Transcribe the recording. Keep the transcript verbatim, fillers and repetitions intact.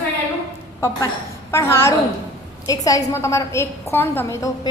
પપ્પા પણ સારું, એક સાઈઝમાં તમારે એક ખોન તમે તો.